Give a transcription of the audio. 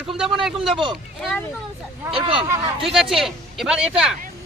এরকম দেবো না এরকম দেবো? এরকম, ঠিক আছে। এবার এটা।